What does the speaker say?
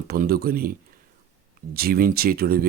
పొందుకొని జీవించేటుడు.